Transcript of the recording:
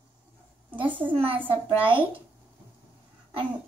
This is my Sprite, and